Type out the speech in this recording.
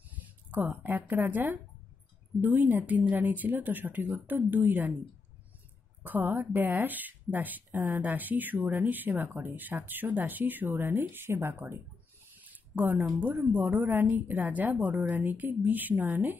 ক, এক রাজার দুই না তিন রানী ছিল? তো সঠিক উত্তর দুই রানী। খ, ড্যাশ দাসী সুয়োরানীর সেবা করে, 700 দাসী সুয়োরানীর সেবা করে। গ নম্বর, বড় রানী রাজা বড় রানীকে বিষ নয়নে